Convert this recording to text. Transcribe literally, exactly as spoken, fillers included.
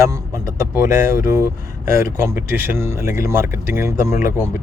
പണ്ടത്തെ പോലെ ഒരു ഒരു കോമ്പറ്റീഷൻ അല്ലെങ്കിൽ മാർക്കറ്റിങ്ങിൽ തമ്മിലുള്ള കോമ്പറ്റീഷൻ.